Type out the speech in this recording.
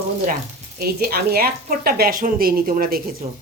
বন্ধুরা, এই যে আমি এক ফোঁটা বেসন দিইনি, তোমরা দেখেছো।